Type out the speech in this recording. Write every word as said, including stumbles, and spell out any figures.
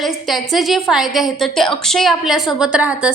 त्याचे जे फायदे आहेत तर ते अक्षय आपल्यासोबत राहत.